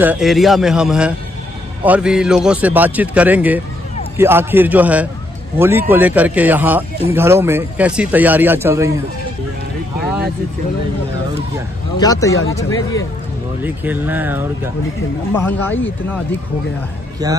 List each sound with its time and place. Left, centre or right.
0.0 s a man's voice: centre
12.0 s speech: centre
12.6 s speech: left
13.6 s a man's voice: centre
15.3 s a man's voice: centre
17.2 s speech: centre